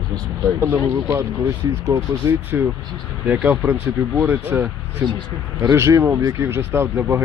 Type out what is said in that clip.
В даному випадку російську опозицію, яка в принципі бореться з цим режимом, який вже став для багатьох.